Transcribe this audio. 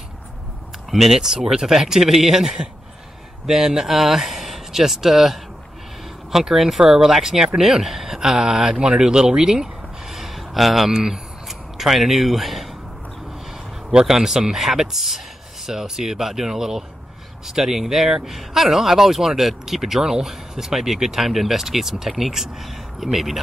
Minutes worth of activity in. Then just hunker in for a relaxing afternoon. I want to do a little reading, trying a new work on some habits. So see about doing a little studying there. I don't know. I've always wanted to keep a journal. This might be a good time to investigate some techniques. Maybe not.